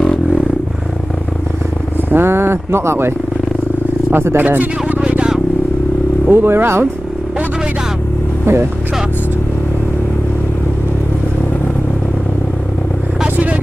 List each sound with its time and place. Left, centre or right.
2.0 s speech: right
4.4 s a sound: right
6.2 s speech: right